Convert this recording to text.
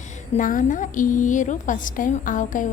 నాన్న ఈ year first time ఆవకాయ.